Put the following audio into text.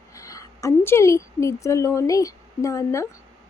అంజలి నిద్రలోనే నాన్నా!